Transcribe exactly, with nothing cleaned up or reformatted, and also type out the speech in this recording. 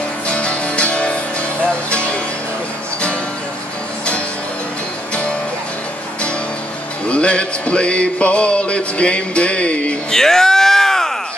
Let's play ball, it's game day. Yeah!